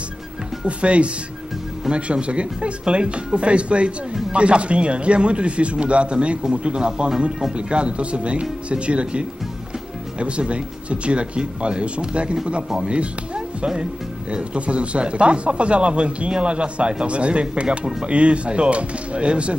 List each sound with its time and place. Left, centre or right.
0.7 s speech: right
14.3 s speech: right